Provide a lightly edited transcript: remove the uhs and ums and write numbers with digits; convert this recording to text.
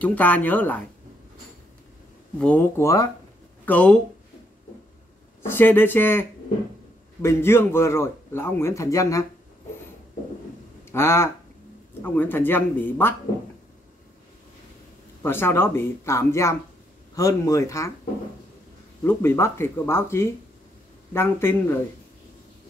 Chúng ta nhớ lại vụ của cựu CDC Bình Dương vừa rồi là ông Nguyễn Thành Danh ha. Ông Nguyễn Thành Danh bị bắt và sau đó bị tạm giam hơn 10 tháng. Lúc bị bắt thì có báo chí đăng tin rồi.